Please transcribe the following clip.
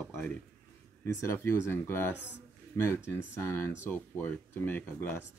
Idea. Instead of using glass, melting sand and so forth to make a glass.